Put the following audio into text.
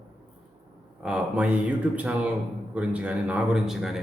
మా ఈ YouTube channel గురించి కానీ నా గురించి కానీ.